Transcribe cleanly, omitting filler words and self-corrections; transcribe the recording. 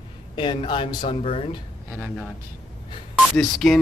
And I'm sunburned. And I'm not. The skin.